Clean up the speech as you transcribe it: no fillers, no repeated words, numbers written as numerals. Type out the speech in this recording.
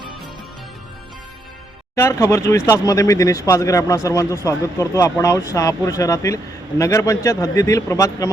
नमस्कार, खबर 24 तासमध्ये मी दिनेश पाचघरे आपणा सर्वांचं स्वागत करतो. आपण आहोत शहापूर शहरातील नगरपंचायत हद्दीतील प्रभाग क्रमांक.